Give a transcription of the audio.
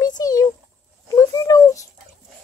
Me see you. Move your nose.